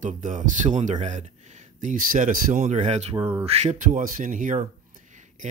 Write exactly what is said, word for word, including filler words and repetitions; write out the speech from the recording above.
Of the cylinder head. These set of cylinder heads were shipped to us in here.